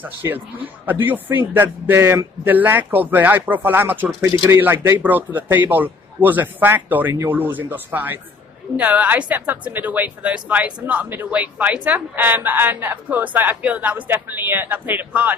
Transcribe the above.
Shields. But do you think that the lack of a high-profile amateur pedigree like they brought to the table was a factor in you losing those fights? No, I stepped up to middleweight for those fights. I'm not a middleweight fighter, and of course, I feel that was definitely that played a part.